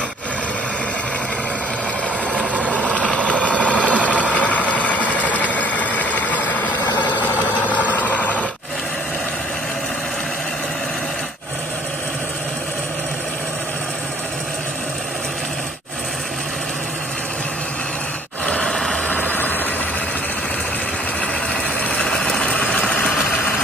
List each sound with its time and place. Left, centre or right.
2.3 s vehicle: right
2.9 s vehicle: left
18.4 s a sound: left
18.7 s vehicle: centre
19.0 s vehicle: left
21.9 s vehicle: centre
22.4 s vehicle: left